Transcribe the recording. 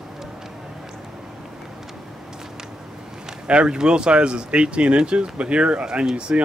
Average wheel size is 18 inches, but here, and you see